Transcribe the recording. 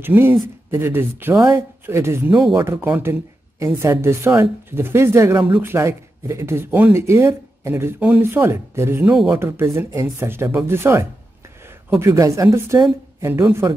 Which means that it is dry, so it is no water content inside the soil. So the phase diagram looks like that it is only air and it is only solid. There is no water present in such type of the soil. Hope you guys understand, and don't forget.